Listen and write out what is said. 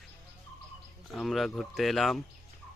আমরা ঘুরতে এলাম।